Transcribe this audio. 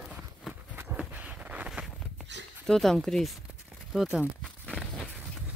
Кто там, Крис? Кто там?